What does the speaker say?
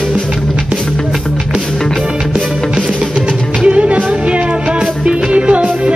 You don't care about people.